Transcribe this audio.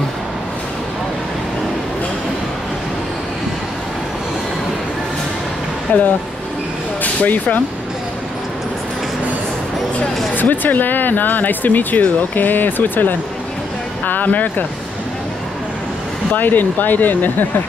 Hello. Where are you from? Switzerland. Ah, nice to meet you. Okay, Switzerland. Ah, America. Biden, Biden.